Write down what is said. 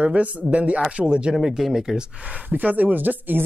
Service than the actual legitimate game makers, because it was just easy.